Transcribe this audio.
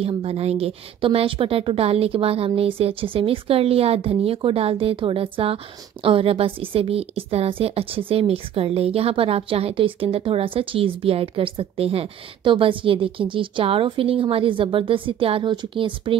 हम बनाएंगे। तो मैश पोटैटो डालने के बाद हमने इसे अच्छे से मिक्स कर लिया। धनिया को डाल दें थोड़ा सा और बस इसे भी इस तरह से अच्छे से मिक्स कर लें। यहाँ पर आप चाहें तो इसके अंदर थोड़ा सा चीज़ भी ऐड कर सकते हैं। तो बस ये देखें जी, चारों फिलिंग हमारी ज़बरदस्त ही तैयार हो चुकी है। स्प्रिंग।